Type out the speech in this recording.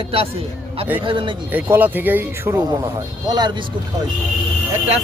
একটা আছে, আপনি খাইবেন নাকি? এই কলা থেকেই শুরু মনে হয়। কলা আর বিস্কুট খাওয়াইছে একটা।